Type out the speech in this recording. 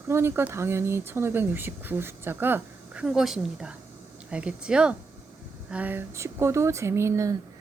그러니까 당연히 1569 숫자가 큰 것입니다. 알겠지요? 아유, 쉽고도 재미있는.